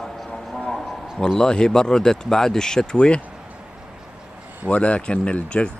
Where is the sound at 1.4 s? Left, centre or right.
Centre.